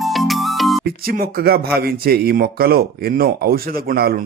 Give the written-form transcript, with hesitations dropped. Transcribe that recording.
పిచ్చి మొక్కగా భావించే ఈ మొక్కలో ఎన్నో ఔషధ గుణాలు.